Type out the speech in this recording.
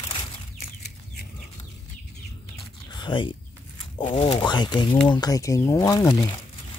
ไข่ โอ้ ไข่ไก่งวง ไข่ไก่งวงอันนี้